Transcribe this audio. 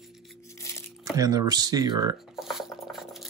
And the receiver.